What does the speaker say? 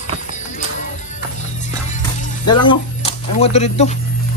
Dalang mo. Ay mo dito.